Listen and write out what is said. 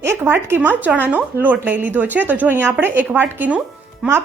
એક વાટકીમાં ચણાનો લોટ લઈ લીધો છે. તો જો અહીંયા આપણે એક વાટકીનું માપ.